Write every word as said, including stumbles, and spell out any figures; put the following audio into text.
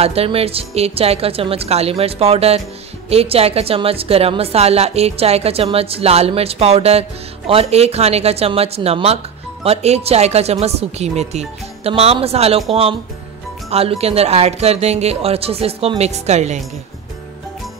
दर मिर्च, एक चाय का चम्मच काली मिर्च पाउडर, एक चाय का चम्मच गरम मसाला, एक चाय का चम्मच लाल मिर्च पाउडर और एक खाने का चम्मच नमक और एक चाय का चम्मच सूखी मेथी। तमाम मसालों को हम आलू के अंदर ऐड कर देंगे और अच्छे से इसको मिक्स कर लेंगे।